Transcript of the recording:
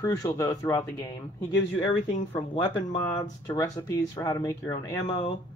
Crucial though throughout the game. He gives you everything from weapon mods to recipes for how to make your own ammo.